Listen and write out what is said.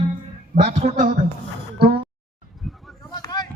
Bat করতে হবে তো।